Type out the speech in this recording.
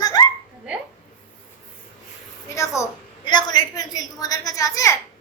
লাগে? তাহলে? এই দেখো, এই দেখো, লেড পেন্সিল তোমাদের কাছে আছে?